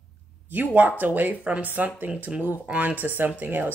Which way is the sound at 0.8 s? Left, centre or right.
Right.